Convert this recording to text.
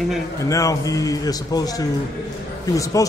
And now he was supposed to.